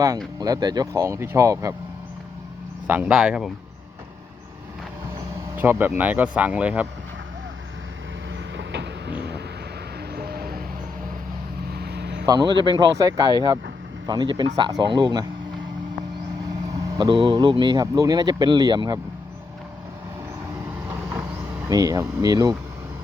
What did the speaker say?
บ้างแล้วแต่เจ้าของที่ชอบครับ สั่งได้ครับผม ชอบแบบไหนก็สั่งเลยครับ นี่ครับ ฝั่งนู้นก็จะเป็นคลองไส้ไก่ครับ ฝั่งนี้จะเป็นสระสองลูกนะ มาดูลูกนี้ครับ ลูกนี้น่าจะเป็นเหลี่ยมครับ นี่ครับ มีลูก